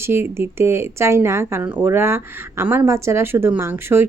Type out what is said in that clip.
দিতে চাই না, কারণ ওরা আমার বাচ্চারা শুধু মাংসই।